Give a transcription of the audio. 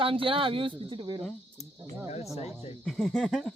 காமிச்சீங்கன்னா views பிச்சுட்டு போயிடும்.